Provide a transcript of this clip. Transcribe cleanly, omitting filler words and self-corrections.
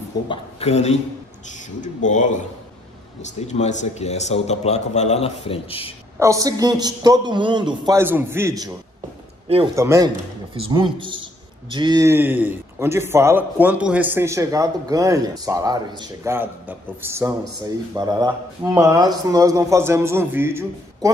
Ficou bacana, hein? Show de bola. Gostei demais disso aqui. Essa outra placa vai lá na frente. É o seguinte, todo mundo faz um vídeo. Eu também, eu fiz muitos. De onde fala quanto o recém-chegado ganha. Salário recém-chegado, da profissão, isso aí, barará. Mas nós não fazemos um vídeo.